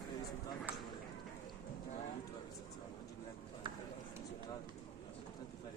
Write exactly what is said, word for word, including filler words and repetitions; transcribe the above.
Il risultato ci vuole, ci vuole tutta la prestazione. Oggi non è importante il risultato, è importante fare.